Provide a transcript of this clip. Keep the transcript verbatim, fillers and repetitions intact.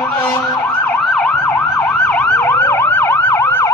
(no speech)